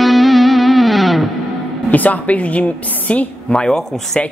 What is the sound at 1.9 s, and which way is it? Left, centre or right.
Speech, left.